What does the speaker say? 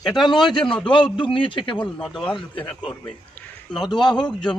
এটা নয় যে নদওয়া উদ্যোগ নিয়েছে কেবল নদওয়ার লোকেরা করবে, নদওয়া হোক।